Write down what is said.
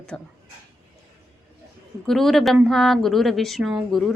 गुरुर्ब्रह्मा गुरुर्विष्णू. गुरुर्.